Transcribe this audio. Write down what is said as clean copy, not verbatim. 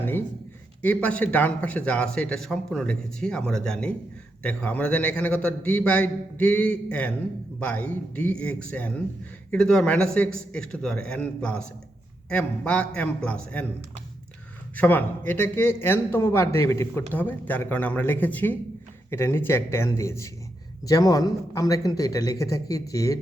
জানি এই পাশে ডান পাশে যা আছে এটা সম্পূর্ণ লিখেছি। আমরা জানি, দেখো, আমরা জানি এখানে কত? D by d n by d x n e to the power minus x x to the power n plus m বা M plus N সমান, এটাকে এনতম বার ডেরিভেটিভ করতে হবে, যার কারণে আমরা লিখেছি এটা নিচে একটা এন দিয়েছি। যেমন আমরা কিন্তু এটা লিখে থাকি যে।